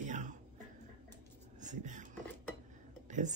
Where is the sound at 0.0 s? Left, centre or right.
Right.